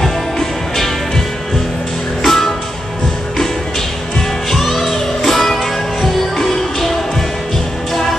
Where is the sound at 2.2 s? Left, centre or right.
Centre.